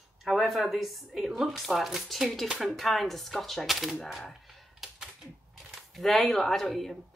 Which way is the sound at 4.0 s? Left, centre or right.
Centre.